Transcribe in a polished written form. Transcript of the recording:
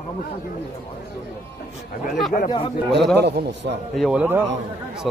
ولدها؟ 3000 ونص. هي ولدها.